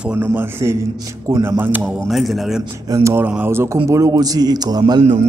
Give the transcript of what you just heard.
Noma hleli kunamancoko ngendlela-ke encokolwa ngayo. Uzokhumbula ukuthi igcokama.